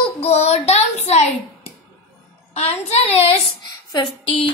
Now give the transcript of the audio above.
Go downside. Answer is 50.